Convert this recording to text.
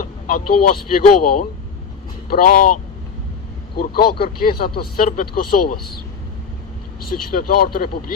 Ato ua shpjegova unë, pra kur ka kërkesa të serbëve të Kosovës, si qytetarë të Republikës.